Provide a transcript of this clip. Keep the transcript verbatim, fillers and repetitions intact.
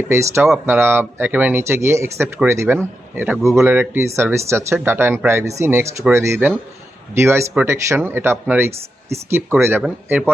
পেজটাও আপনারা একেবারে নিচে গিয়ে অ্যাকসেপ্ট করে দিবেন। এটা গুগলের একটি সার্ভিস চাচ্ছে। Data and privacy next করে দিবেন। ডিভাইস প্রোটেকশন, এটা আপনারা স্কিপ করে যাবেন। এরপর।